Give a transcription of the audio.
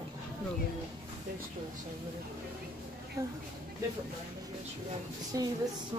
No, they're still the same there. Different brand, I guess. See, this is